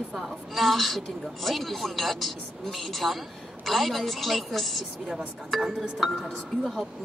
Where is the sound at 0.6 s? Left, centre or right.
Centre.